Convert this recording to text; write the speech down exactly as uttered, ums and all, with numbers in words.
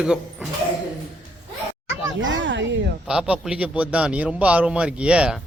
பாப்பா குளிக்க போதுதான், நீ ரொம்ப ஆர்வமா இருக்கியே.